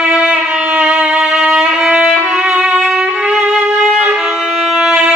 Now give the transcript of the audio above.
(no speech)